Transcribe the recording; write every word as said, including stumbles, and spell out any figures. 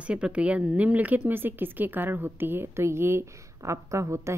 प्रक्रिया निम्नलिखित में से किसके कारण होती है? तो ये आपका होता।